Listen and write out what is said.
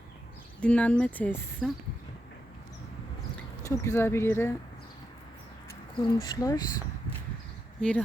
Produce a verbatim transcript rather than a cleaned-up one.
Dinlenme tesisi. Çok güzel bir yere kurmuşlar. Yeri.